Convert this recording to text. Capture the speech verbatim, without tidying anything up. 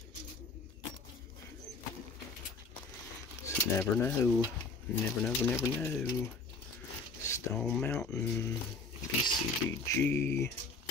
So never know. Never know, never know. Stone Mountain, B C B G.